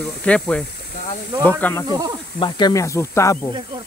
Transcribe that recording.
¿Qué pues? Vos más que me asustás, vos.